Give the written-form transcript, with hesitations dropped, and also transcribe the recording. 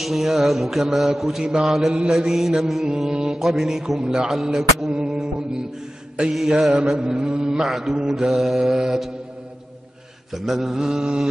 الصيام كما كتب على الذين من قبلكم لعلكم أياما معدودات. فمن.